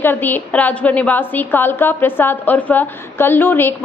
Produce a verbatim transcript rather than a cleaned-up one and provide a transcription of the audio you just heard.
कर दिए। राजगढ़ निवासी कालका प्रसाद उर्फ कल्लू रेक।